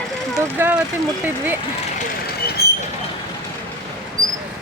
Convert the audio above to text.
Durgavati ಮುಟ್ಟಿದ್ವಿ.